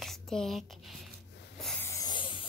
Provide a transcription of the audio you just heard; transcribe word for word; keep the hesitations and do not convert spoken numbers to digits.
Stick.